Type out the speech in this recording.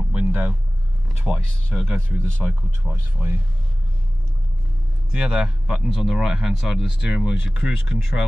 Window twice, so it'll go through the cycle twice for you. The other buttons on the right hand side of the steering wheel is your cruise control.